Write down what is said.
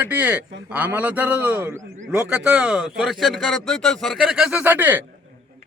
आहे. आम्हाला जर लोकांचं संरक्षण करत नाही तर सरकारी कशासाठी आहे?